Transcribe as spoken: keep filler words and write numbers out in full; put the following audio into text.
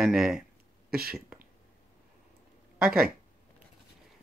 And there, the ship. Okay.